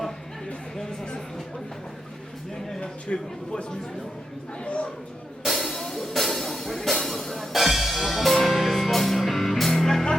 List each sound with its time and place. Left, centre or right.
0.8 s vehicle: left
2.8 s speech: left
4.6 s a sound: left
5.4 s music: centre
7.5 s music: centre